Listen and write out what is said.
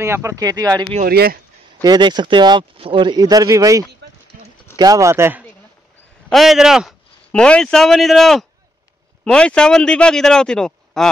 यहाँ पर खेती बाड़ी भी हो रही है, ये देख सकते हो आप। और इधर भी भाई क्या बात है। अरे इधर आओ मोहित, सावन इधर आओ, मोहित सावन दीपक इधर आओ तीनों। हाँ।